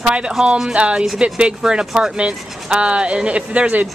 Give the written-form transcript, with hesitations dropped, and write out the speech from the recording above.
Private home, he's a bit big for an apartment, and if there's a